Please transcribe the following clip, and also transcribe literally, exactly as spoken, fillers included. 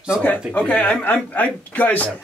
Okay, So I think the, okay. I'm, I'm, I, because Yeah.